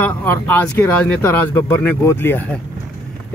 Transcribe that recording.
और आज के राजनेता राज बब्बर ने गोद लिया है।